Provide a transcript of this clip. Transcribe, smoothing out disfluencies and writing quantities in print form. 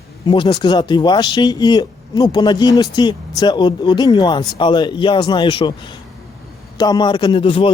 Можна сказати, і важчий, і, ну, по надійності це один нюанс, але я знаю, що та марка не дозволить.